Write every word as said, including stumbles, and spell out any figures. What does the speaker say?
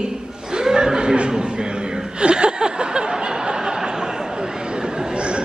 I'm a visual failure.